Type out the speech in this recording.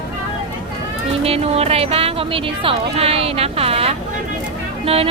มีเมนูอะไรบ้างก็มีดินสอให้นะคะ เนย